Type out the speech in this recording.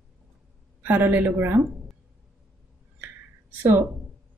parallelogram. So